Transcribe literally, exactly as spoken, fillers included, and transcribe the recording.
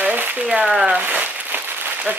It's the, uh, the